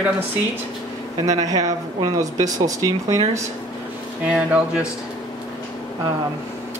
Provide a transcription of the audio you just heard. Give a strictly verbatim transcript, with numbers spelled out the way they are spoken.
On the seat, and then I have one of those Bissell steam cleaners, and I'll just um,